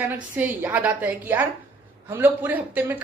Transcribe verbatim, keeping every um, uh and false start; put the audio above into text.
अचानक से याद आता है कि यार हम लोग पूरे हफ्ते में।